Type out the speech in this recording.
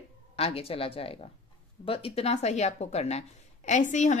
आगे चला जाएगा। बस इतना सा ही आपको करना है। ऐसे ही हमें।